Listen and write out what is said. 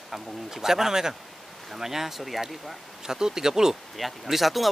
Kampung Cibadak. Siapa namanya, Kang? Namanya Suryadi, Pak. 130? Iya, 30. Beli satu nggak?